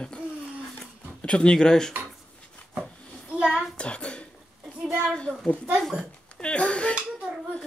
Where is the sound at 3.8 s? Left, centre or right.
Left.